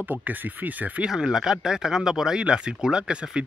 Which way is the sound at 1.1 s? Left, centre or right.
Centre.